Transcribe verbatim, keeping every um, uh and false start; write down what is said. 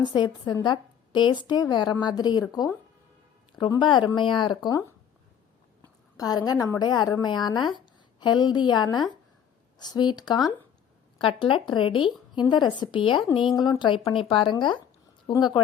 சேர்த்து செஞ்சால் டேஸ்ட்டே வேறு மாதிரி இருக்கும், ரொம்ப அருமையாக இருக்கும். பாருங்கள், நம்முடைய அருமையான ஹெல்தியான sweet corn cutlet ready. இந்த ரெசிப்பியை நீங்களும் ட்ரை பண்ணி பாருங்கள். உங்கள்.